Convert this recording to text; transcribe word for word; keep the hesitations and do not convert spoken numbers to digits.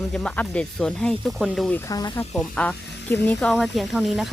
ผมจะมาอัปเดตสวนให้ทุกคนดูอีกครั้งนะครับผมอ่าคลิปนี้ก็เอาไว้เพียงเท่านี้นะคะ